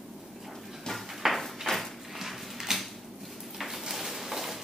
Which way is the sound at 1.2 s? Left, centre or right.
Centre.